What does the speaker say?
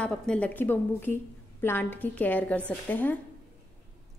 आप अपने lucky bamboo की प्लांट की केयर कर सकते हैं।